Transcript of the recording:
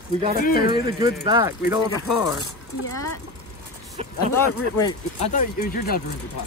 We got to carry the goods back. We don't have a car. Yeah. I thought, wait, I thought it was your job to rent the car.